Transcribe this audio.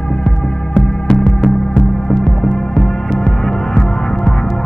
(no speech)